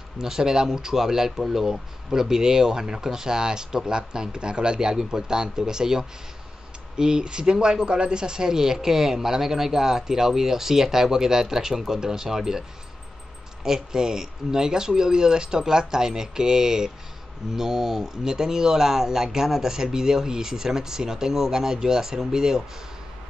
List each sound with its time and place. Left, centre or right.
0.2 s speech: centre
2.1 s speech: centre
13.7 s speech: centre
18.2 s speech: right